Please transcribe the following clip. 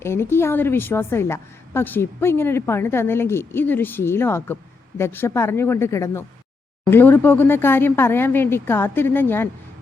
എനിക്ക് യാതൊരു വിശ്വാസമില്ല. പക്ഷെ ഇപ്പൊ ഇങ്ങനൊരു പണി തന്നില്ലെങ്കിൽ ഇതൊരു ശീലമാക്കും, ദക്ഷ പറഞ്ഞുകൊണ്ട് കിടന്നു. ബാംഗ്ലൂർ പോകുന്ന കാര്യം പറയാൻ വേണ്ടി കാത്തിരുന്ന ഞാൻ.